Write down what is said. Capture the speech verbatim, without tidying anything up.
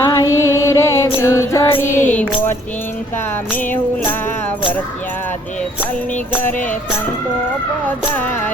નહીં રે વીજળી. ઓ ચિંતા મેહુલા વરસ્યા, જેસલની ઘરે સંતો પધાર્યા.